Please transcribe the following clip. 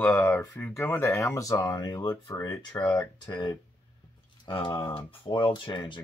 If you go into Amazon and you look for 8-track tape foil changing